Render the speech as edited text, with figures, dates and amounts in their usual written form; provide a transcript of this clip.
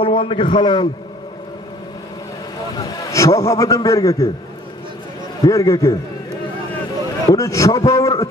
Polvonniki halol. Shohibiddin bergaki. Bergaki. Uni chopavur.